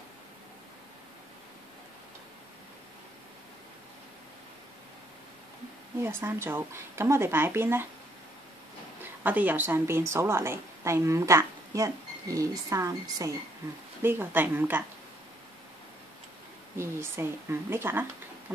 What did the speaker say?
呢個三組，咁我哋擺邊呢？我哋由上邊數落嚟，第五格，一、二、三、四、五，呢個第五格，二、四、五呢格啦。咁。